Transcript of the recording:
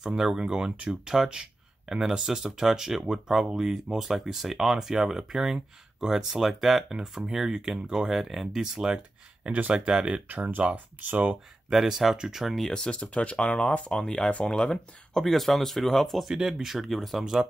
From there, we're going to go into touch, and then AssistiveTouch. It would probably most likely say on if you have it appearing. Go ahead, select that, and then from here you can go ahead and deselect, and just like that, it turns off. So that is how to turn the AssistiveTouch on and off on the iPhone 11. Hope you guys found this video helpful. If you did, be sure to give it a thumbs up.